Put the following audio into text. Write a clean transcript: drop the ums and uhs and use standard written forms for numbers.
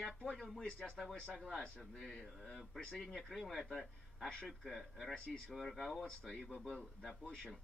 Я понял мысль, я с тобой согласен. Присоединение Крыма — это ошибка российского руководства, ибо был допущен.